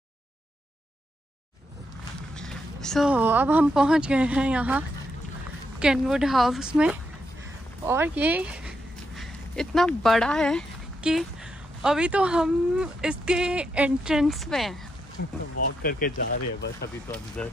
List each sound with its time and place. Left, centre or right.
2.3 s speech: centre
15.8 s speech: left
17.4 s speech: centre